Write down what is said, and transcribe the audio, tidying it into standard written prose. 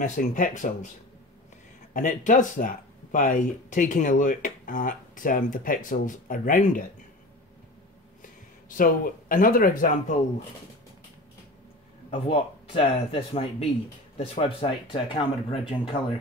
Missing pixels. And it does that by taking a look at the pixels around it. So another example of what this might be, this website, Camerabridge in Color.